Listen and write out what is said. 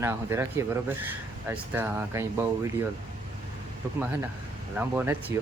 ના હું રાખીએ, બરોબર. આજ ત્યાં કંઈ બહુ વિડીયો ટૂંકમાં હે ને લાંબો નથી થયો.